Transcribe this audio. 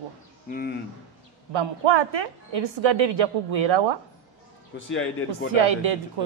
Bamukwate, ebisigadde bijja kuggwerawa? Ku CID. Ku CID.